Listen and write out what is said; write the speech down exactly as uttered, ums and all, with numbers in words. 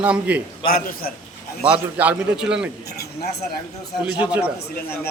নাম কি? বাহাদুর স্যার। বাহাদুর কি আর্মিতে ছিলেন নাকি? না স্যার, আমি তো স্যার পুলিশে ছিলেন? ছিলেন আমি।